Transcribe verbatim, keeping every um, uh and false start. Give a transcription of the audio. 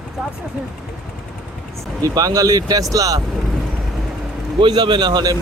কি বাঙালির টেসলা, কই যাবেন এখন?